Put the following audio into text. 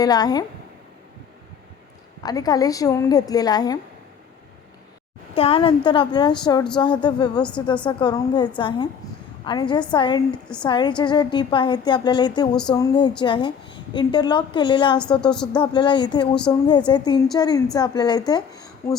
आहे आणि खाली शिवून घेतलेला आहे. त्यानंतर आपल्याला शर्ट जो आहे तो व्यवस्थित असा करून घ्यायचा आहे आणि जे साईडचे जे टीप आहे ते आपल्याला इथे उसवून घ्यायची आहे. इंटरलॉक केलेला असतो तो सुद्धा आपल्याला इथे उसवून घ्यायचा आहे. 3-4 इंच आपल्याला इथे.